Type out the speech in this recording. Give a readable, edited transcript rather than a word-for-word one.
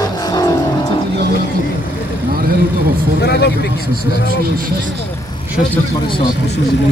Teď se podíváme na tu nádheru toho Forda, se zlepšil 6 658.